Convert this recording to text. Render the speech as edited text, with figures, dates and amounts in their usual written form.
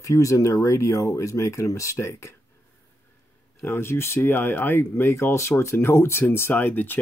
Fuse in their radio is making a mistake. Now, as you see, I make all sorts of notes inside the